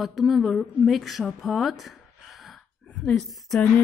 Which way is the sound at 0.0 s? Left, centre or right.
Centre.